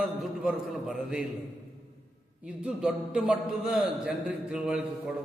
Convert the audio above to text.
ದುಡ್ಡು ಬರೋಕಲ್ಲ ಬರೋದೇ ಇಲ್ಲ. ಇದು ದೊಡ್ಡ ಮಟ್ಟದ ಜನರಿಗೆ ತಿಳುವಳಿಕೆ ಕೊಡೋ.